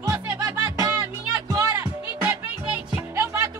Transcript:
Você vai matar a minha agora, independente, eu mato.